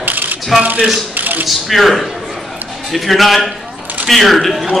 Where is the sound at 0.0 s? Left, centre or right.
Right.